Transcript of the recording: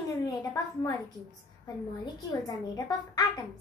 Is made up of molecules, but molecules are made up of atoms.